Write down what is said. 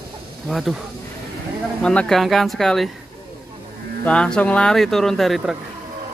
Waduh, menegangkan sekali. Langsung lari turun dari truk.